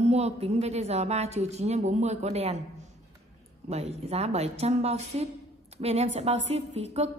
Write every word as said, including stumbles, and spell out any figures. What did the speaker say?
Mua kính vê tê giê ba trừ chín nhân bốn mươi có đèn bảy, giá bảy trăm bao ship. Bên em sẽ bao ship phí cước.